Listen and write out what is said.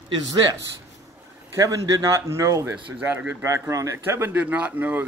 Is this. Kevin did not know this. Is that a good background? Kevin did not know.